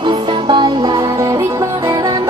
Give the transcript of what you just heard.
Gusta bailar el ritmo de la.